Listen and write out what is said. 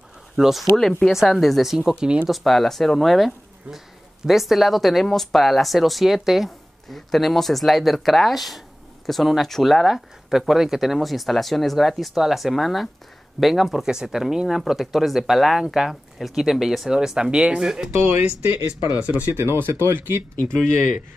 Los full empiezan desde 5500 para la 09. De este lado tenemos para la 07, tenemos slider crash, que son una chulada. Recuerden que tenemos instalaciones gratis toda la semana. Vengan porque se terminan, protectores de palanca, el kit embellecedores también. Todo este es para la 07, ¿no? O sea, todo el kit incluye.